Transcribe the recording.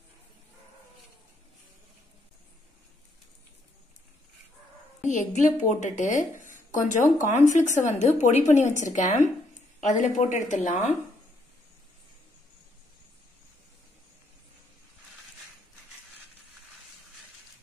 எக்ல போட்டுட்டு கொஞ்சம் கார்ன்ஃப்ளெக்ஸை வந்து பொடி பண்ணி வச்சிருக்கேன், அதில் போட்டு எடுத்துடலாம்.